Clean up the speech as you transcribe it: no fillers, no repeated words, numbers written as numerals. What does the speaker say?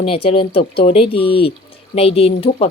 เนี่ยเจริญเติบโตได้ดีในดินทุกประ